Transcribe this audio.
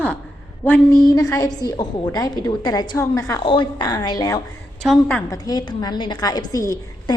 วันนี้นะคะ FC โอ้โห ได้ไปดูแต่ละช่องนะคะ โอ้ยตายแล้วช่องต่างประเทศทั้งนั้นเลยนะคะ FC แต่